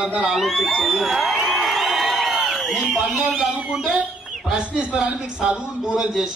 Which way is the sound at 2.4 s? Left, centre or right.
Centre.